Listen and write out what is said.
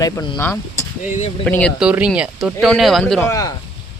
Try பண்ணணும்னா இப்போ நீங்கள் தொடுறீங்க, தொட்டோன்னே வந்துடும்.